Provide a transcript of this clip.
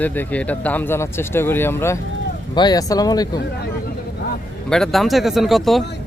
দেখি এটার দাম জানার চেষ্টা করি আমরা। ভাই আসসালামু আলাইকুম। ভাই এটার দাম চাইতেছেন কত?